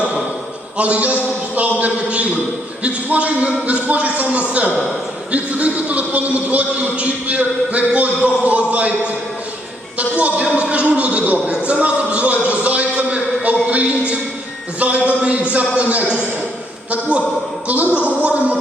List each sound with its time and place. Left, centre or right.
0.8 s a man's voice: right
13.7 s a sound: right
14.8 s a man's voice: right